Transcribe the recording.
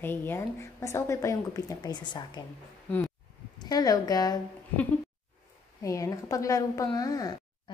Ayan, mas okay pa yung gupit niya kaysa sa akin. Hello, Gag. Ayan, nakapaglaro pa nga.